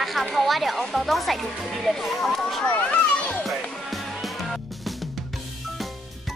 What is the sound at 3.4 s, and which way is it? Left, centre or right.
Music, centre.